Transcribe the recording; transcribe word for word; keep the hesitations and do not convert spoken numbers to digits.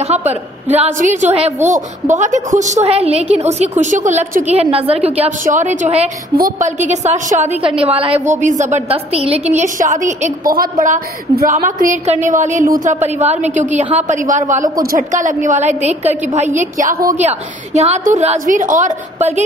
यहाँ पर राजवीर जो है वो बहुत ही खुश तो है, लेकिन उसकी खुशियों को लग चुकी है नजर, क्योंकि अब शौर्य जो है वो पलकी के साथ शादी करने वाला है, वो भी जबरदस्ती। लेकिन ये शादी एक बहुत बड़ा ड्रामा क्रिएट करने वाली है लूथरा परिवार में, क्योंकि यहाँ परिवार वालों को झटका लगने वाला है देखकर कि भाई ये क्या हो गया। यहाँ तो राजवीर और पलकी।